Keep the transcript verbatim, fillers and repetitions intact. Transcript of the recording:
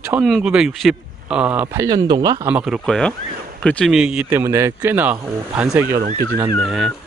천구백육십팔 년도인가 아마 그럴 거예요. 그쯤이기 때문에 꽤나 오, 반세기가 넘게 지났네.